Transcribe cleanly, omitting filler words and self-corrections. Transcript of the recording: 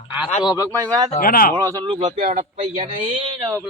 આ તો હબળક મારી વાત. ના. મોણસો લુગડો પહેરવાના પૈસા નહીં ને.